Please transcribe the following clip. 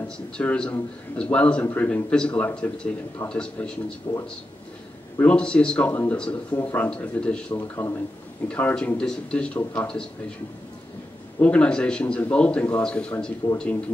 And tourism, as well as improving physical activity and participation in sports. We want to see a Scotland that's at the forefront of the digital economy, encouraging digital participation. Organisations involved in Glasgow 2014 can